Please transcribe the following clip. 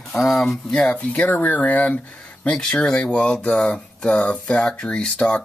Yeah, if you get a rear end, make sure they weld the factory stock.